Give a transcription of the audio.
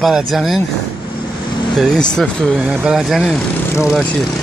Bələdiyyənin infrastrukturu, yəni bələdiyyənin demək olar ki,